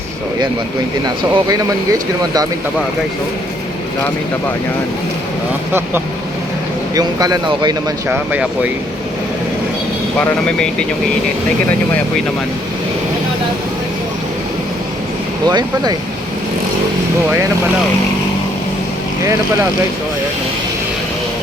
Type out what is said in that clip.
So, ayan, 120 na. So, okay naman guys. Di naman daming taba guys. Oh. Daming taba niyan. Yung kalan okay naman siya, may apoy. Para na may maintain yung init. Nakikita nyo may apoy naman. Oh, ayan pala eh. Oh, ayan na pala oh. Ayan na pala guys, oh, ayan oh.